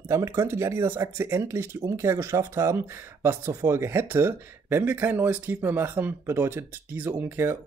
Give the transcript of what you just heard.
Damit könnte die Adidas-Aktie endlich die Umkehr geschafft haben, was zur Folge hätte. Wenn wir kein neues Tief mehr machen, bedeutet diese Umkehr